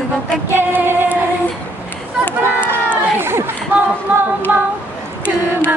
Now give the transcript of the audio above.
動かけサプライズモンモンモン。クマ。